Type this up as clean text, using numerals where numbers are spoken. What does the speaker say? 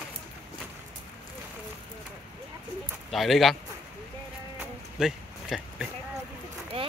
Rồi đi con. Đi, ok, đi.